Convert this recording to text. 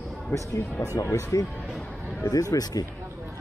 Whiskey? That's not whiskey. It is whiskey.